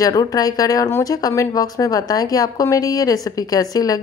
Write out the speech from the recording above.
ज़रूर ट्राई करें और मुझे कमेंट बॉक्स में बताएं कि आपको मेरी ये रेसिपी कैसी लगी।